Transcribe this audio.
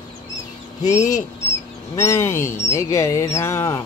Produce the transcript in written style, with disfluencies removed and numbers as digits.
Heat, man, they got it hot.